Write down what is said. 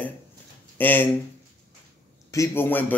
And people went